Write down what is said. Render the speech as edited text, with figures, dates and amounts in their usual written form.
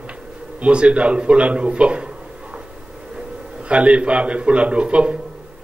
Musidal Fuladu fof, khalifaɓe Fuladu fof.